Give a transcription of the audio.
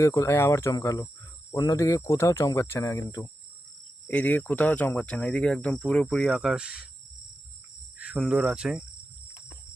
কোথায় আবার চমকালো, অন্যদিকে কোথাও চমকাচ্ছে না, কিন্তু এইদিকে কোথাও চমকাচ্ছে না। এদিকে একদম পুরোপুরি আকাশ সুন্দর আছে।